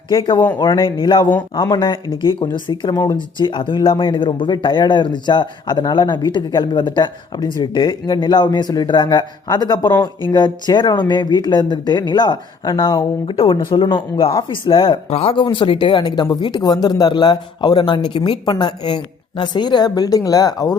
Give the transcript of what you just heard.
கேட்கவும் உடனே நிலாவும், ஆமாண்ணே இன்னைக்கு கொஞ்சம் சீக்கிரமாக முடிஞ்சிச்சு, அதுவும் இல்லாமல் எனக்கு ரொம்பவே டயர்டாக இருந்துச்சா, அதனால நான் வீட்டுக்கு கிளம்பி வந்துட்டேன் அப்படின்னு சொல்லிட்டு இங்கே நிலாவுமே சொல்லிடுறாங்க. அதுக்கப்புறம் இங்கே சேரனுமே வீட்டில் இருந்துக்கிட்டு, நிலா நான் உங்ககிட்ட ஒன்று சொல்லணும், உங்கள் ஆஃபீஸில் ராகவன் சொல்லிட்டு அன்னைக்கு நம்ம வீட்டுக்கு வந்திருந்தார்ல, அவரை நான் இன்னைக்கு மீட் பண்ணேன். நான் செய்கிற பில்டிங்கில் அவர்